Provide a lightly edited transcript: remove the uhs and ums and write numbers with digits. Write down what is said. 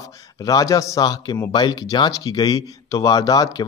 राजा शाह के मोबाइल की जांच की गई तो वारदात के।